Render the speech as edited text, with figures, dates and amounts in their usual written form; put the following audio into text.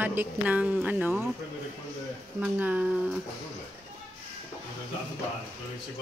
Adik ng ano, mga.